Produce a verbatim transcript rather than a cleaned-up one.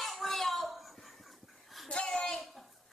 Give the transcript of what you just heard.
Real? Terry?